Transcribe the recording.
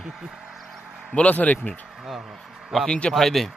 बोला सर, एक मिनिट. वॉकिंगचे फायदे.